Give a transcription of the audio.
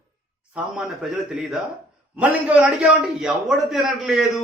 సామాన్య ప్రజలు తెలియదా? మళ్ళీ ఇంకెవరు అడిగామంటే ఎవడు తినట్లేదు.